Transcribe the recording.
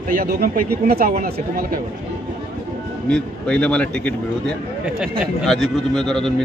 तर या दोघांपैकी कुणाचं आव्हान असेल, तुम्हाला काय वाटतं? मी पहिलं मला तिकीट मिळू द्या. अधिकृत उमेदवार अजून मी.